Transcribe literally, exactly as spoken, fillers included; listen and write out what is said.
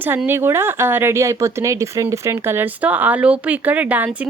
అన్నీ కూడా రెడీ అయిపోతున్నాయి డిఫరెంట్ డిఫరెంట్ కలర్స్తో. ఆ లోపు ఇక్కడ డాన్సింగ్.